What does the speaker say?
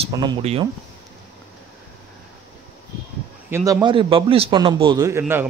பண்ண முடியும். இந்த மாதிரி பப்ளிஷ் பண்ணும்போது என்ன ஆகும்?